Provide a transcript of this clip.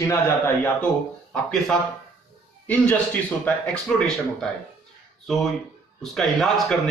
छीना जाता है या तो आपके साथ इनजस्टिस होता है, एक्सप्लोइटेशन होता है। सो उसका इलाज करने।